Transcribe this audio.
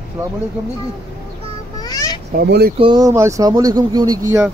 सलाम अलैकुम नहीं की? सलाम अलैकुम। आज सलाम अलैकुम क्यों नहीं किया?